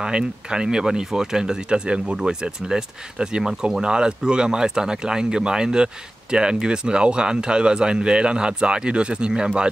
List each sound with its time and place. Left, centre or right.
0.0 s speech: centre